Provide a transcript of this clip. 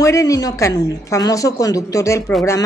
Muere Nino Canún, famoso conductor del programa.